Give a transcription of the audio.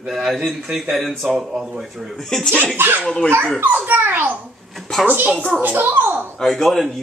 I didn't think that insult all the way through. It didn't go all the way through. Purple girl! Purple girl. Cool. All right, go ahead and